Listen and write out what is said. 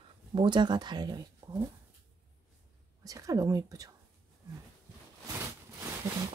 모자가 달려있고 색깔 너무 이쁘죠? 그리고.